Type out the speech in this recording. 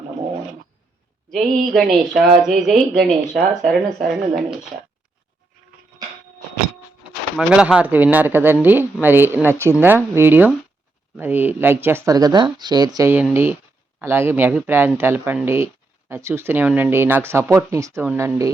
నమో నమః. జై గణేశ, జై జై గణేశ, శరణు శరణు గణేశ. మంగళహారతి విన్నారు కదండి. మరి నచ్చిందా వీడియో? మరి లైక్ చేస్తారు కదా, షేర్ చేయండి, అలాగే మీ అభిప్రాయాన్ని తెలపండి. చూస్తూనే ఉండండి, నాకు సపోర్ట్ని ఇస్తూ ఉండండి.